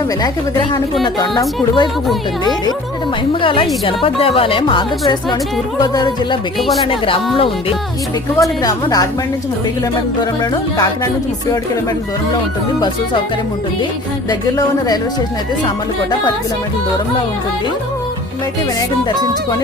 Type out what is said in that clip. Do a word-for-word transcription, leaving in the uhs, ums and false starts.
వినాయక విగ్రహానికి ఉన్న తొండం కుడివైపుకు ఉంటుంది. ఇక్కడ మహిమగల ఈ గణపతి దేవాలయం ఆంధ్రప్రదేశ్ లోని తూర్పుగోదావరి జిల్లా బిక్కవోలు అనే గ్రామంలో ఉంది. ఈ బిక్కవోలు గ్రామం రాజమండ్రి నుంచి ముప్పై కిలోమీటర్ల దూరంలోను, కాకినాడ నుంచి ముప్పై ఏడు కిలోమీటర్ల దూరంలో ఉంటుంది. బస్సు సౌకర్యం ఉంటుంది. దగ్గరలో ఉన్న రైల్వే స్టేషన్ అయితే సామర్లకోట పది కిలోమీటర్ల దూరంలో ఉంటుంది. మేమైతే వినాయకుని దర్శించుకొని.